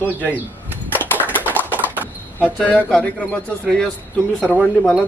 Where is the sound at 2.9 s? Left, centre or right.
Centre.